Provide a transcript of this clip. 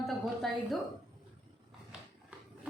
ಅಂತ ಗೊತ್ತಾಗಿದ್ದು.